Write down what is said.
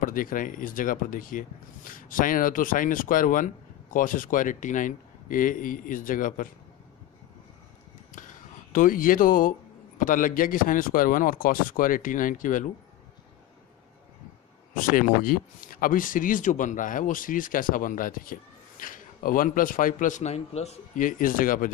पर देख रहे हैं, इस जगह पर देखिए साइन, तो sine square 1 cos square 89 ये इस जगह पर। तो ये तो पता लग गया कि साइन स्क्वायर 1 और कॉस स्क्वायर 89 की वैल्यू सेम होगी। अभी सीरीज़ जो बन रहा है वो सीरीज़ कैसा बन रहा है देखिए, 1 + 5 + 9 प्लस ये इस जगह पर।